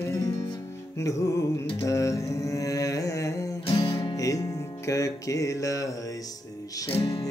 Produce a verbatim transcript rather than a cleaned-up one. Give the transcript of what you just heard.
ढूंढता है एक अकेला इस शहर।